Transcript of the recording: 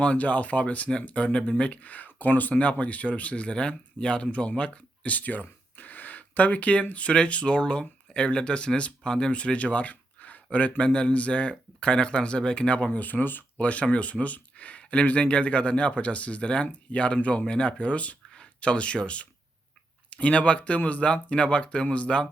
Almanca alfabesini öğrenebilmek konusunda ne yapmak istiyorum sizlere? Yardımcı olmak istiyorum. Tabii ki süreç zorlu. Evlerdesiniz. Pandemi süreci var. Öğretmenlerinize, kaynaklarınıza belki ne yapamıyorsunuz? Ulaşamıyorsunuz. Elimizden geldiği kadar ne yapacağız sizlere? Yardımcı olmaya ne yapıyoruz? Çalışıyoruz. Yine baktığımızda.